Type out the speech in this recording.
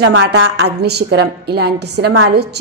మాట, అగ్నిశిఖరం ఇలాంటి సినిమాలు.